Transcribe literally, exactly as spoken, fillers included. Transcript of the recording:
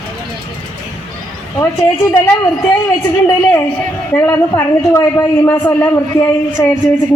ഓ ചേച്ചി, ഇതെല്ലാം വൃത്തിയായി വെച്ചിട്ടുണ്ട് അല്ലേ? ഞങ്ങളന്ന് പറഞ്ഞിട്ട് പോയപ്പോൾ ഈ മാസം എല്ലാം വൃത്തിയായി ശേഖരിച്ച് വെച്ചിട്ടുണ്ട്.